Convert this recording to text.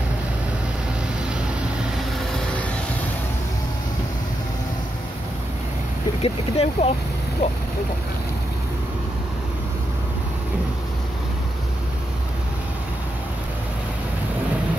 Kedai buka lah. Buka. Buka.